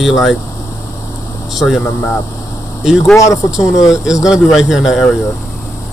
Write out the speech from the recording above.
Like, show you on the map. If you go out of Fortuna, it's gonna be right here in that area.